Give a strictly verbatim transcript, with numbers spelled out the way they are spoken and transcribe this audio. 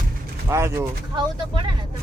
આ જો. ખાવું તો પડે ને.